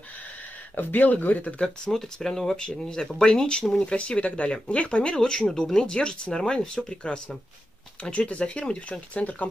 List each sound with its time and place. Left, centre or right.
0.7 s speech: left
1.9 s speech: centre; by 9.5 s left